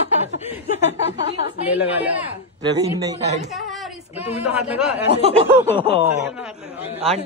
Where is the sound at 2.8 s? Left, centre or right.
Right.